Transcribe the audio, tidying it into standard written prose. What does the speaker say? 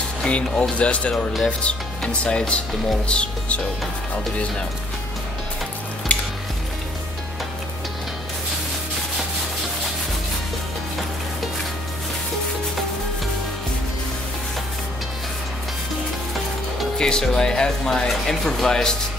Clean all the dust that are left inside the molds. So I'll do this now. Okay, so I have my improvised